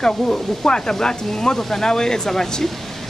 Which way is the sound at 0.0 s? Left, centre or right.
Centre.